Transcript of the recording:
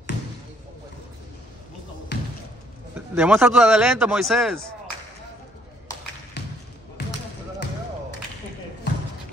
Demuestra tu talento, Moisés.